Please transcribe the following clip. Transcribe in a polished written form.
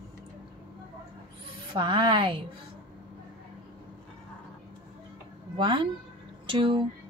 5. 1, 2,